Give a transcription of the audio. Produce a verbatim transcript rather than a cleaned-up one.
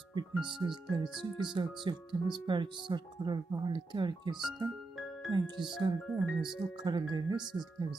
Bugün sizler için güzel çiftimiz Bergüzar Korel ve Halit Ergenç'ten en güzel ve en özel karelerini sizler